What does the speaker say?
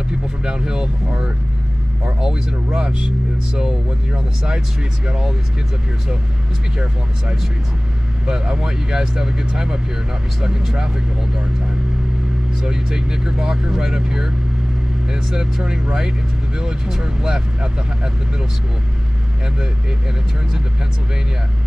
People from downhill are always in a rush, and so when you're on the side streets, you got all these kids up here, so just be careful on the side streets. But I want you guys to have a good time up here and not be stuck in traffic the whole darn time. So you take Knickerbocker right up here, and instead of turning right into the village, you turn left at the middle school, and it turns into Pennsylvania.